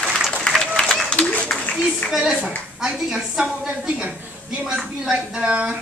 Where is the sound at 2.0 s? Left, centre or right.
Centre.